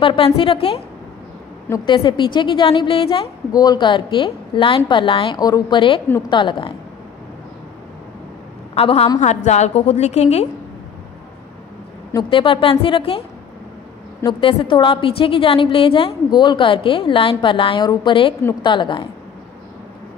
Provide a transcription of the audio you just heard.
पर पेंसिल रखें, नुक्ते से पीछे की जानिब ले जाएं, गोल करके लाइन पर लाएं और ऊपर एक नुक्ता लगाएं। अब हम हर्फ ज़ाल को खुद लिखेंगे। नुक्ते पर पेंसिल रखें, नुक्ते से थोड़ा पीछे की जानिब ले जाएं, गोल करके लाइन पर लाएं और ऊपर एक नुक्ता लगाएं।